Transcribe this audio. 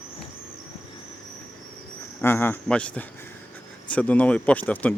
Ага, бачите, це до нової пошти автомобіль.